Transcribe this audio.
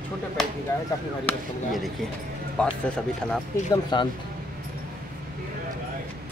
छोटे पैर की गाय, काफ़ी भारी भरकम गाय। ये देखिए पास से सभी थन आप एकदम शांत।